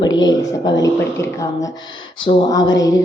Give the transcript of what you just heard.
ஏசப்பா வெளிப்படுத்தியிருக்காங்க. ஸோ அவரை.